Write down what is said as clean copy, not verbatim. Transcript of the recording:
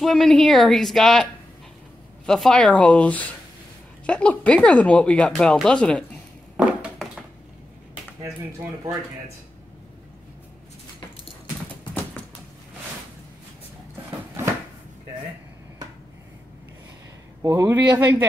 Swimming here, he's got the fire hose. Does that look bigger than what we got, Belle, doesn't it? It hasn't been torn apart yet. Okay. Well, who do you think